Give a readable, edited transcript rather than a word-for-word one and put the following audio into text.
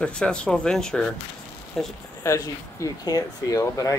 Successful venture, as you can't feel, but I